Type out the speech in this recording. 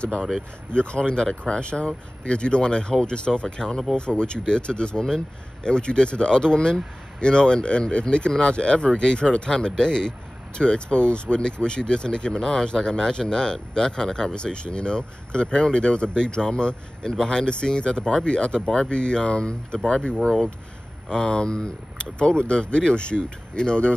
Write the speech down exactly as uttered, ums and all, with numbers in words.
About it. You're calling that a crash out because you don't want to hold yourself accountable for what you did to this woman and what you did to the other woman, you know. And, and if Nicki Minaj ever gave her the time of day to expose what Nicki, what she did to Nicki Minaj, like imagine that, that kind of conversation, you know? Because apparently there was a big drama in behind the scenes at the Barbie, at the Barbie, um, the Barbie World, um, photo, the video shoot, you know, there was.